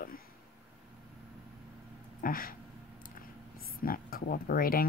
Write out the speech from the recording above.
Ugh, it's not cooperating.